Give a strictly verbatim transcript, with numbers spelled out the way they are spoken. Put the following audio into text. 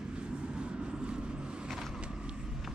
(no speech)